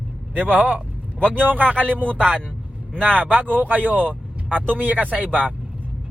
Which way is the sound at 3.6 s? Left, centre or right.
Right.